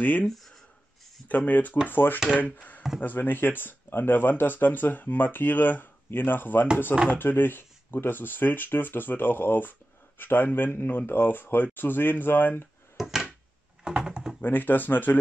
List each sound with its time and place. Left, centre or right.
0.0 s speech: left
1.3 s speech: left
13.0 s drawer open or close: centre
13.8 s typing: centre
14.4 s speech: left